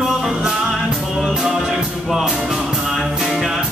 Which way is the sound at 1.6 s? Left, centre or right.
Centre.